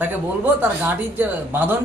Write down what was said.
তাকে বলবো তার গাঁটির যে বাঁধন।